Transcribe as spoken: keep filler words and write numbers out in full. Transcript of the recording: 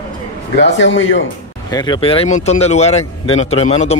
Gracias un millón. En Río Piedras hay un montón de lugares de nuestros hermanos dominicanos.